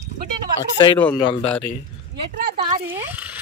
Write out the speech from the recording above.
అటు side mummy వాళ్ళ దారి. ఎట్రా దారి?